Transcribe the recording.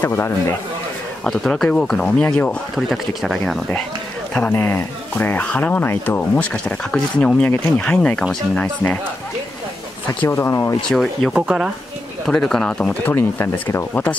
たことあるんで、あとドラクエウォークのお土産を取りたくて来ただけなので、ただね、これ払わないともしかしたら確実にお土産手に入んないかもしれないですね。先ほど一応横から撮れるかなと思って取りに行ったんですけど、私。